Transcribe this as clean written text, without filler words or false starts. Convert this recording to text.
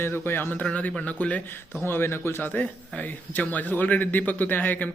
તો કોઈ આમંત્રણ નથી, પણ નકુલે તો હું હવે નકુલ સાથે જમવા જઈશ. ઓલરેડી દીપક તો ત્યાં હે, કેમ.